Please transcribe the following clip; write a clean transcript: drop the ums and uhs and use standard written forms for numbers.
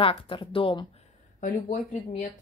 Трактор, дом, любой предмет.